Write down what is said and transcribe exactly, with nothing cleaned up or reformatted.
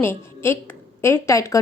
અને એક એરટાઇટ.